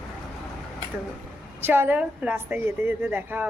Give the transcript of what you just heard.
তো চলো রাস্তায় যেতে যেতে দেখা।